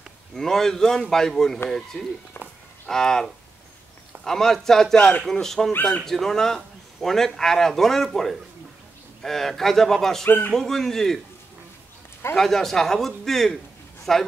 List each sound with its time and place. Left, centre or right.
0.3 s a man's voice: centre
10.2 s speech: left
10.5 s a man's voice: centre
12.4 s a man's voice: centre